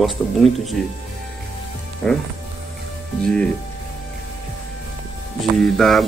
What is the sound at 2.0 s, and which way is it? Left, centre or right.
Speech, centre.